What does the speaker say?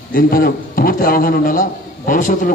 దీనిపైన పూర్తి అవగాహన ఉండాలా. భవిష్యత్తులో.